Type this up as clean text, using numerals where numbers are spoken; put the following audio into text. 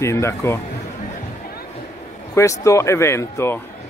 Sindaco, questo evento.